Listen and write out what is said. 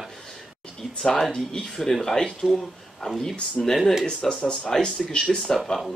Die Zahl, die ich für den Reichtum am liebsten nenne, ist, dass das reichste Geschwisterpaar